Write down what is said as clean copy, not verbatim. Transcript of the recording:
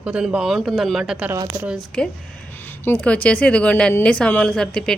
పోతుంది, బాగుంటుంది అనమాట తర్వాత రోజుకి. ఇంకొచ్చేసి ఇదిగోండి అన్ని సామాన్లు సర్ది.